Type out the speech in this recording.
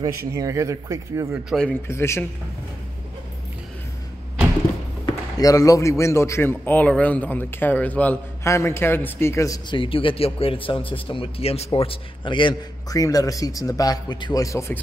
Here. Here's a quick view of your driving position. You got a lovely window trim all around on the car as well. Harman Kardon speakers, so you do get the upgraded sound system with the M Sports. And again, cream leather seats in the back with two ISOFIX.